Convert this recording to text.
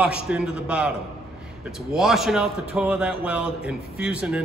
Washed into the bottom. It's washing out the toe of that weld and fusing in.